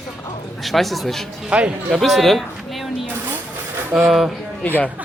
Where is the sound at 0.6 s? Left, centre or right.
Centre.